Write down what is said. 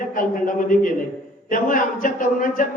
कालखंडामध्ये गेलंय. त्यामुळे आमच्या तरुणांच्या.